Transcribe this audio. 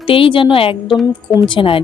যেন একদম কমছে না।